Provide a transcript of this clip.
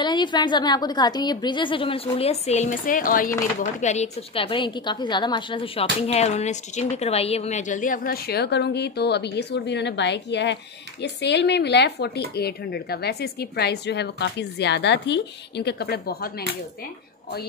चलें जी फ्रेंड्स, अब मैं आपको दिखाती हूँ ये ब्रीजे से जो मैंने सूट लिया सेल में से, और ये मेरी बहुत ही प्यारी एक सब्सक्राइबर है, इनकी काफ़ी ज़्यादा माशाल्लाह से शॉपिंग है और उन्होंने स्टिचिंग भी करवाई है, वो मैं जल्दी आपके साथ शेयर करूँगी। तो अभी ये सूट भी उन्होंने बाय किया है, ये सेल में मिला है 4800 का। वैसे इसकी प्राइस जो है वो काफ़ी ज़्यादा थी, इनके कपड़े बहुत महंगे होते हैं। और ये